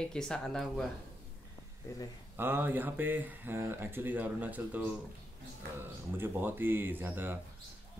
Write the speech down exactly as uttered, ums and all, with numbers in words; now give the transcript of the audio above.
कैसा आना हुआ पहले? आ, यहाँ पे एक्चुअली अरुणाचल तो आ, मुझे बहुत ही ज़्यादा।